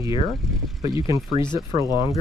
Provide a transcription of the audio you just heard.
Year, but you can freeze it for longer.